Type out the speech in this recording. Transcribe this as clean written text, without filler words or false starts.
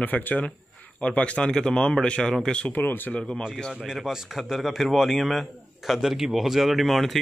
Manufacture और पाकिस्तान के तमाम बड़े शहरों के सुपर होलसेलर को माल की। आज मेरे पास खद्दर का फिर वॉल्यूम है। खद्दर की बहुत ज़्यादा डिमांड थी।